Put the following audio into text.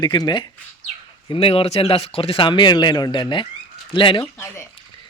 എടുക്കുന്നത്. ഇന്ന് കുറച്ച് സമയമുള്ളതിനുണ്ട് തന്നെ അല്ലേ അനു? അതെ.